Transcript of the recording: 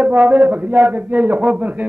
Bavê Fexriya kekê li xwe firxê.